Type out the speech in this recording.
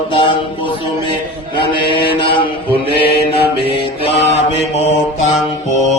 Taṃ kusumena nenaṃ punena mete vimokkhaṃ.